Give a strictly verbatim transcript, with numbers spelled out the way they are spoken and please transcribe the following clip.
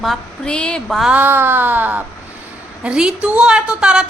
বাপরে বাপ, ঋতুও এত তাড়াতাড়ি।